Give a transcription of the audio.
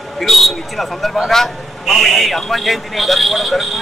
పిలుపు ఇచ్చిన సందర్భంగా మనం ఈ హనుమాన్ జయంతిని జరుపుకోవడం జరుగుతుంది.